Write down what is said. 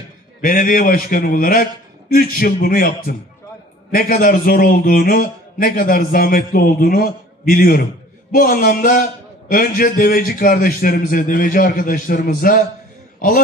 Belediye başkanı olarak 3 yıl bunu yaptım. Ne kadar zor olduğunu, ne kadar zahmetli olduğunu biliyorum. Bu anlamda önce deveci kardeşlerimize, deveci arkadaşlarımıza Allah